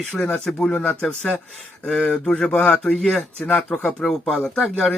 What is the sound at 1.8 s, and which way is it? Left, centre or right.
Speech, centre.